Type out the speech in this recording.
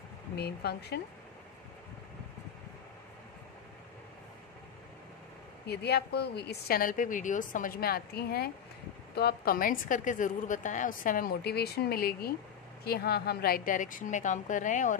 Main function. यदि आपको इस चैनल पे वीडियोस समझ में आती हैं तो आप कमेंट्स करके ज़रूर बताएं, उससे हमें मोटिवेशन मिलेगी कि हाँ, हम राइट डायरेक्शन में काम कर रहे हैं और।